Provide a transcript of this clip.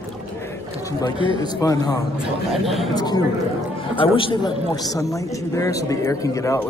Did you like it? It's fun, huh? It's cute. I wish they let more sunlight through there so the air can get out.